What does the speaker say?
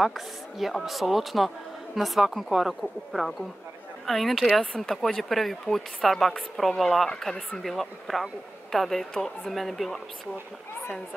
Starbucks je apsolutno na svakom koraku u Pragu. A inače, ja sam takođe prvi put Starbucks probala kada sam bila u Pragu. Tada je to za mene bila apsolutna senzacija.